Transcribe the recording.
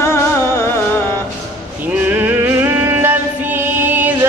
إن في.